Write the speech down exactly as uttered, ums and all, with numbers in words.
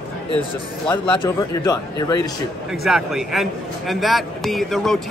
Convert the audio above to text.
Is just slide the latch over and you're done. And you're ready to shoot. Exactly. And and that the, the rotation.